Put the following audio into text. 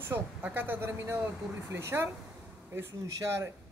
Acá está terminado tu rifle Yar. Es un Yar.